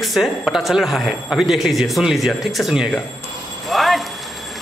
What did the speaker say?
से पता चल रहा है। अभी देख लीजिए, सुन लीजिए, ठीक से सुनिएगा।